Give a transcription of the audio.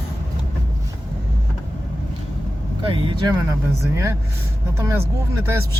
Ok, jedziemy na benzynie. Natomiast główny test.